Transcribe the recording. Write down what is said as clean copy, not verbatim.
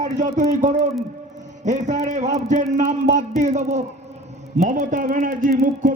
যতই করুন, এসআরএ ভাবছেন নাম বাদ দিয়ে দেবো। মমতা ব্যানার্জি মুখ্য।